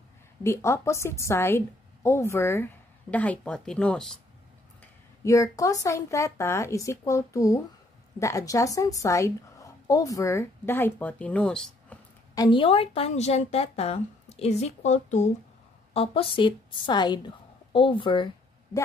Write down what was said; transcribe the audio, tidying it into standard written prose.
the opposite side over the hypotenuse. Your cosine theta is equal to the adjacent side over the hypotenuse. And your tangent theta is equal to opposite side over the